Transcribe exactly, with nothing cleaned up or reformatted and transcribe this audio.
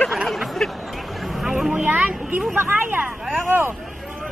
Kaya mo yan? Hindi mo ba kaya? Kaya ko!